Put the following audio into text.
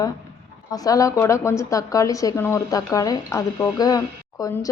மசாலா கூட கொஞ்சம் தக்காளி சேர்க்கணும், ஒரு தக்காளி. அது போக கொஞ்சம்.